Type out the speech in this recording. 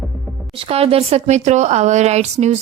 નમસ્કાર દર્શક મિત્રો, અવર રાઇટ્સ ન્યૂઝ.